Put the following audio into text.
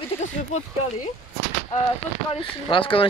Teďka jsme potkali. Potkali jsme. Láska, to.